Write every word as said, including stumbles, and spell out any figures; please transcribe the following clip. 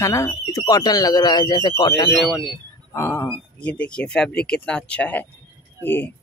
है ना, ये तो कॉटन लग रहा है जैसे कॉटन। हाँ, ये देखिए फैब्रिक कितना अच्छा है ये।